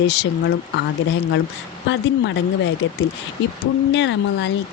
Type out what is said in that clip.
ഉദ്ദേശങ്ങളും ആഗ്രഹങ്ങളും പതിന്മടങ്ങ് വേഗത്തിൽ ഈ പുണ്യ റമളാനിൽ.